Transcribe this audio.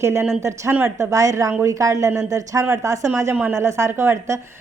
केल्यानंतर छान वाटतं, बाहेर रांगोळी काढल्यानंतर छान वाटतं, असं माझ्या मनाला सारखं वाटतं.